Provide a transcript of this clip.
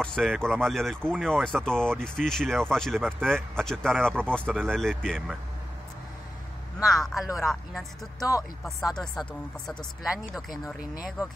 Forse con la maglia del Cuneo è stato difficile o facile per te accettare la proposta della LPM? Ma allora, innanzitutto il passato è stato un passato splendido che non rinnego,